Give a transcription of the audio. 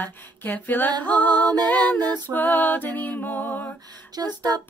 Can't feel at home in this world anymore. Just a